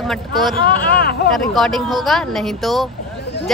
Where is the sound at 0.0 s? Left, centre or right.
Centre.